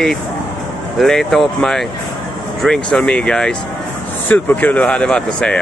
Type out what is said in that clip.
Hit, leta upp mig. Drinks on me, guys. Superkul det hade varit att se.